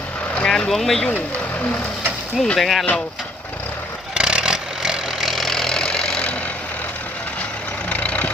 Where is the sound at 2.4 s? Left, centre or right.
Centre.